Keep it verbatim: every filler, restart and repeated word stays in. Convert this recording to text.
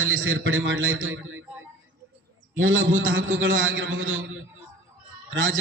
ಸೇರ್ಪಡೆ ಮಾಡಲಾಯಿತು. ಮೂಲಭೂತ ಹಕ್ಕುಗಳು ಆಗಿರಬಹುದು, ರಾಜ.